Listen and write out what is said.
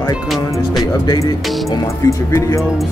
Icon and stay updated on my future videos.